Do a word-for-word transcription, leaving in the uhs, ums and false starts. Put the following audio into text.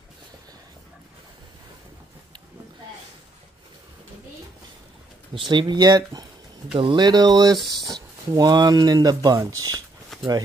You sleepy yet? The littlest one in the bunch. Right.